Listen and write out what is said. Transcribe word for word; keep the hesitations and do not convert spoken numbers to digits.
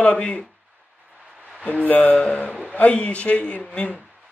أي شيء من.